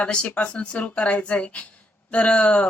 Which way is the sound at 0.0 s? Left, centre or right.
Centre.